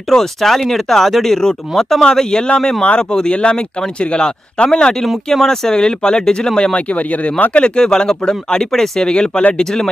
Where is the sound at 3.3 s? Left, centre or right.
Left.